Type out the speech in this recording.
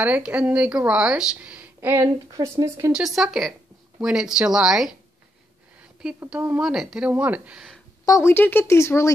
Attic and the garage, and Christmas can just suck it when it's July. People don't want it. They don't want it. But we did get these really